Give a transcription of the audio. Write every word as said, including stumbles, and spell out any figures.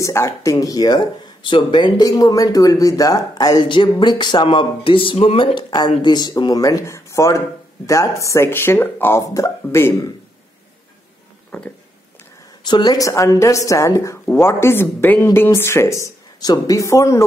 Acting here. So bending moment will be the algebraic sum of this moment and this moment for that section of the beam. Okay. So let's understand what is bending stress. So before